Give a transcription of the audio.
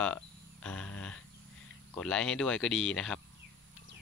กดไลค์ให้ด้วยก็ดีนะครับ